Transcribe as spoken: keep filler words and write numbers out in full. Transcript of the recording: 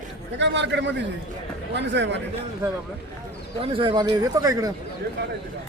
हे काय मार्केटमध्ये वाणी साहेब आले, वाणी साहेब आले. येतो का इकडं?